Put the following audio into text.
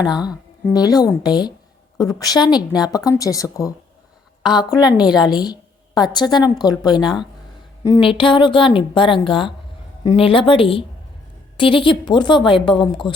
నీలో ఉంటే వృక్షాన్ని జ్ఞాపకం చేసుకో. ఆకులన్నీ రాలి పచ్చదనం కోల్పోయినా నిటారుగా నిబ్బరంగా నిలబడి తిరిగి పూర్వ వైభవం కోసం.